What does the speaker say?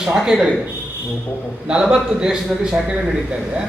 ಶಾಖೆಗಳಿವೆ. 40 ದೇಶದಲ್ಲಿ ಶಾಖೆಗಳು ನಡೀತಾ ಇದೆ.